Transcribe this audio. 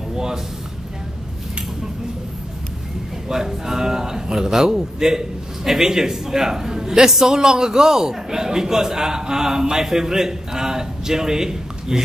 Was what? Mana kau tahu? The Avengers. Yeah. That's so long ago. Because my favorite genre.